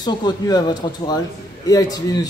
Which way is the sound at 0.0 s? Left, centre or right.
Centre.